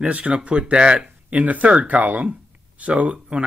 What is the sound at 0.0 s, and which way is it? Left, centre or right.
Speech, right.